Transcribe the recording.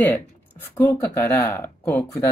で、福岡からこう下